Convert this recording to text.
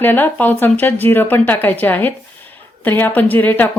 आपल्याला पाव चमचा जिरं पण टाकायचे आहेत. तर हे आपण जिरे टाकून.